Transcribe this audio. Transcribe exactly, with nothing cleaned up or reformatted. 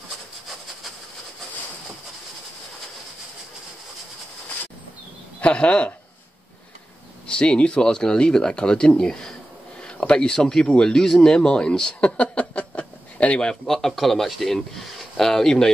Haha! See, and you thought I was gonna leave it that colour, didn't you? I bet you some people were losing their minds. Anyway, I've, I've colour matched it in, uh, even though